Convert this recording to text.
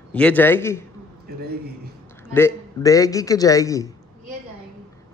ये जाएगी? रहेगी। देगी कि जाएगी? ये जाएगी।